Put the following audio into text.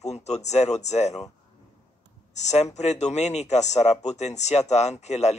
Sempre domenica sarà potenziata anche la